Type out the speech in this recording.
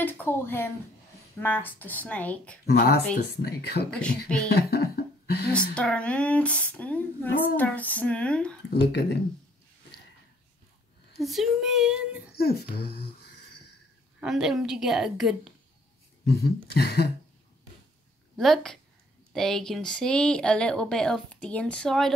Could call him Master Snake. Master Snake, okay. Which would be Mr. Mr. Look at him. Zoom in. And then you get a good look. There you can see a little bit of the inside.